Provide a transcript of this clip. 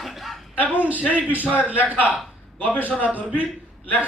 এবং সেই বিষয়ের লেখা, গবেষণাধর্মী লেখা।